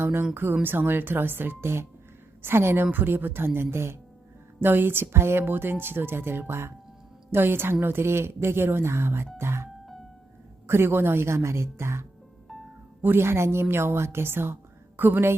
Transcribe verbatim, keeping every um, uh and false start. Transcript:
나오는 그 음성을 들었을 때 산에는 불이 붙었는데 너희 지파의 모든 지도자들과 너희 장로들이 내게로 나아왔다. 그리고 너희가 말했다. 우리 하나님 여호와께서 그분의